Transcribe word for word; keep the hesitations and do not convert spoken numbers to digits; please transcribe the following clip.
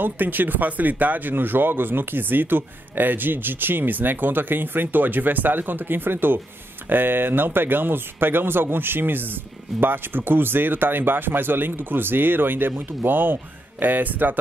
Tem tido facilidade nos jogos no quesito é, de, de times, né? Contra quem enfrentou, adversário contra quem enfrentou. É, não pegamos, pegamos alguns times baixos, tipo o Cruzeiro tá lá embaixo, mas o elenco do Cruzeiro ainda é muito bom. É, se tratando